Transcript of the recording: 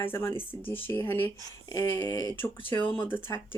Her zaman istediği şeyi hani çok şey olmadığı takdirde.